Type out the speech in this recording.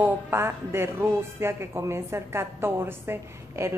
Copa de Rusia que comienza el 14, el